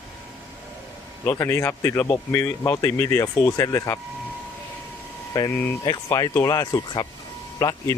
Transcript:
รถคันนี้ครับ ติดระบบมัลติมีเดีย full set เลยครับ เป็น X5 ตัวล่าสุดครับ Plug-in.